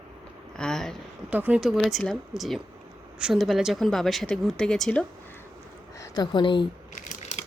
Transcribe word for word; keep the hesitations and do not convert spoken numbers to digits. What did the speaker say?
আর তখনই তো বলেছিলাম যে সন্ধ্যেবেলা যখন বাবার সাথে ঘুরতে গেছিলো তখন এই।